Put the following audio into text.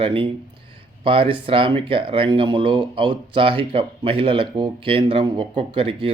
పారిశ్రామిక రంగములో ఔత్సాహిక మహిళలకు కేంద్రం ఒక్కొక్కరికి.